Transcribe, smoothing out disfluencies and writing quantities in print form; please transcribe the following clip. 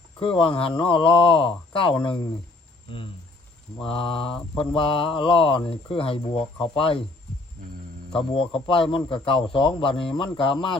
คือวางหันเนอรอ91นี่ อืม มาเพิ่นว่าล่อนี่คือให้บวกเข้าไป อืม ถ้าบวกเข้าไปมันก็92บัดนี้มันก็มา